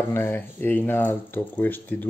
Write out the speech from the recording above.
E in alto questi due.